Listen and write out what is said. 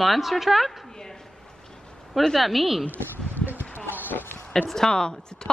Monster truck? Yeah. What does that mean? It's tall. It's tall. It's a